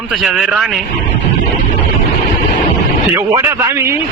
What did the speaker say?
आमचं शेजारी रान आहे. एवढ्यात आम्ही.